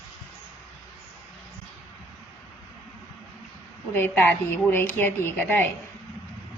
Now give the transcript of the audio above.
ผู้ใดตาดี ผู้ใดเคลียร์ดีก็ได้